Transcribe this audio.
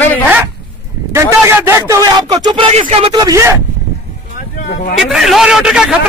है? घंटा क्या देखते हुए आपको चुप रहेगी, इसका मतलब ये इतने law and order का खतरा।